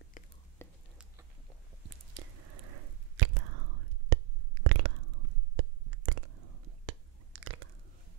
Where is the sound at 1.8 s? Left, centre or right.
Right.